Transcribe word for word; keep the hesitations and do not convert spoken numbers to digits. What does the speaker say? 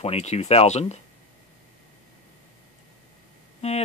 twenty-two thousand. Eh,